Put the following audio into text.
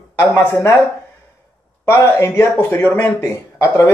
Almacenar para enviar posteriormente a través.